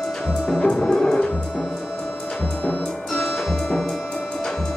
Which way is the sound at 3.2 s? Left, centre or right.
Centre.